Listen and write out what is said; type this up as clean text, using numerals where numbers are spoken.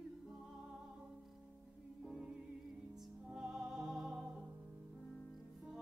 La vita.